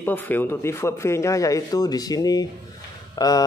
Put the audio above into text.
Tipe V, untuk tipe V-nya yaitu di sini.